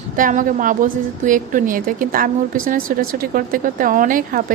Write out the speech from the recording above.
তাই আমাকে মা বলছে যে তুই একটু নিয়ে যা, কিন্তু আমি ওর পেছনে ছোটাছুটি করতে করতে অনেক হাঁপে।